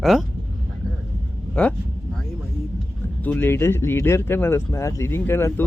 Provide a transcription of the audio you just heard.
हा हा? नाही माहीत. तू लीडर करणारच ना आज, लिडिंग करणार तू.